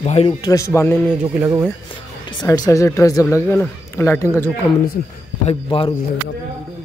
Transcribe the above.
भाई लोग ट्रस्ट बांधने में जो कि लगे हुए हैं, साइड साइड से ट्रस्ट जब लगेगा ना, लाइटिंग का जो कॉम्बिनेशन भाई बारूद लगेगा।